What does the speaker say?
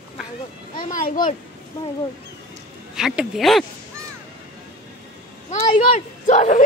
My God, my God, हट बे। My God.